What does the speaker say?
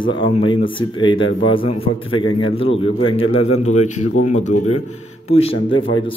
Almayı nasip eyler. Bazen ufak tefek engeller oluyor. Bu engellerden dolayı çocuk olmadığı oluyor. Bu işlemde faydası